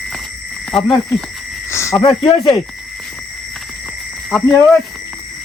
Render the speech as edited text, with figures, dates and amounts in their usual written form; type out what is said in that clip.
আপনার কি হয়েছে? আপনি?